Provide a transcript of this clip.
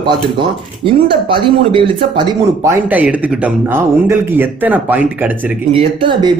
பார்த்துருக்கோம். இந்த 13 பேபிளிட்ஸை 13 பாயிண்டா எடுத்துக்கிட்டோம்னா உங்களுக்கு எத்தனை பாயிண்ட் கிடைச்சிருக்கு? இங்க எத்தனை பேபி